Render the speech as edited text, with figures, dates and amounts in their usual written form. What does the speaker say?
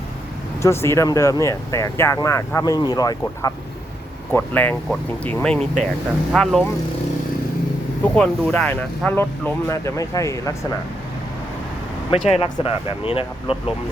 ชุดสีเดิมๆเนี่ยแตกยากมากถ้าไม่มีรอยกดทับ กดแรงกดจริงๆ ไม่มีแตกนะถ้าล้ม ทุกคนดูได้นะ ถ้ารถล้มนะจะไม่ใช่ลักษณะแบบนี้นะครับรถล้ม